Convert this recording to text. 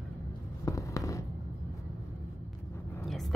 Ya está.